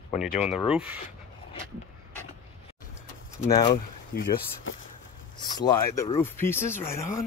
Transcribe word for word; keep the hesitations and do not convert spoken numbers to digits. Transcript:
When you're doing the roof, now you just slide the roof pieces right on.